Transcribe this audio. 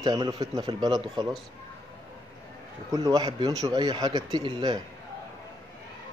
تعملوا فتنة في البلد وخلاص، وكل واحد بينشر أي حاجة اتقي الله.